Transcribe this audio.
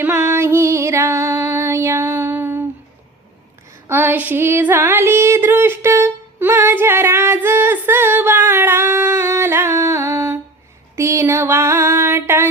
माहिराया. अशी झाली दृष्ट माझ्या राजस बाळाला, तीन वाटा.